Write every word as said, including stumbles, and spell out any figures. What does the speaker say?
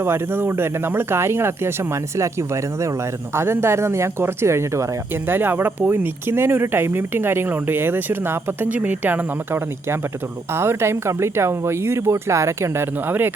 വരുന്നത് കൊണ്ട് തന്നെ നമ്മൾ കാര്യങ്ങൾ അത്യാവശ്യം മനസ്സിലാക്കി വരുന്നതേ ഉള്ളായിരുന്നു. അതെന്തായിരുന്നെന്ന് ഞാൻ കുറച്ച് കഴിഞ്ഞിട്ട് പറയാം. എന്തായാലും അവിടെ പോയി നിൽക്കുന്നതിന് ഒരു ടൈം ലിമിറ്റും കാര്യങ്ങളുണ്ട്. ഏകദേശം ഒരു നാൽപ്പത്തഞ്ച് മിനിറ്റ് ആണ് നമുക്ക് അവിടെ നിൽക്കാൻ പറ്റത്തുള്ളൂ. ആ ഒരു ടൈം കംപ്ലീറ്റ് ആകുമ്പോൾ ഈ ഒരു ബോട്ടിൽ ആരൊക്കെ ഉണ്ടായിരുന്നു അവരെയൊക്കെ.